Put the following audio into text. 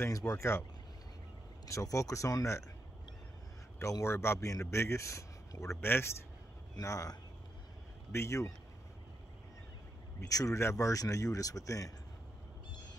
Things work out. So focus on that. Don't worry about being the biggest or the best. Nah. Be you. Be true to that version of you that's within.